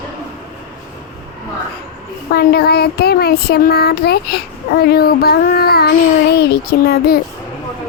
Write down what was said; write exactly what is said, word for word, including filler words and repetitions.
പണ്ടുകാലത്തെ മനുഷ്യന്മാരുടെ രൂപങ്ങളാണ് ഇവിടെ ഇരിക്കുന്നത്.